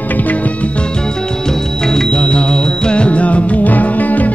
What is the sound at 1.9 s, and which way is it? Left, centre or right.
Music, centre.